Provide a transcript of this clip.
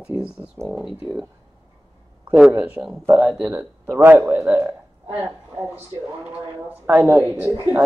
Confuses me when you do ClearVision, but I did it the right way there. I just do it one way. I know you do.